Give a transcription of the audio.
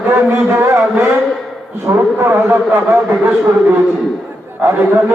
নিজে আমি 70,000 টাকা বিকাশ করে দিয়েছি। আর এখানে।